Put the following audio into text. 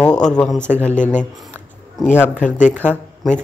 हो और वो हमसे घर ले लें। ये आप घर देखा, उम्मीद।